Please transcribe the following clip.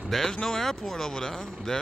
There's no airport over there.